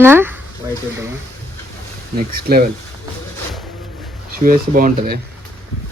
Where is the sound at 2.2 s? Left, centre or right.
Right.